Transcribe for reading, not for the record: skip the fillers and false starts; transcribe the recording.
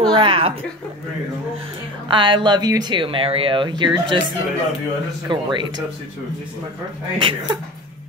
Crap. I love you too, Mario. You're just I love you. I just great. Pepsi too. Thank you.